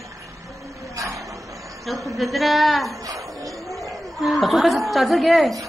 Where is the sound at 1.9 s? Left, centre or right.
Centre.